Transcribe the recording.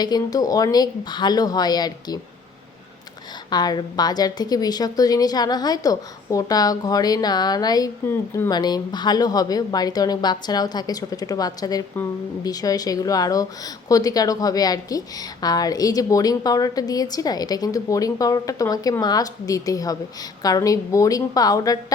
কিন্তু অনেক ভালো হয় আর কি। আর বাজার থেকে বিষাক্ত জিনিস আনা হয় তো ওটা ঘরে না আনাই মানে ভালো হবে। বাড়িতে অনেক বাচ্চারাও থাকে, ছোটো ছোটো বাচ্চাদের বিষয়ে সেগুলো আরও ক্ষতিকারক হবে আর কি। আর এই যে বোরিং পাউডারটা দিয়েছি না, এটা কিন্তু বোরিং পাউডারটা তোমাকে মাস্ট দিতেই হবে, কারণ এই বোরিং পাউডারটা।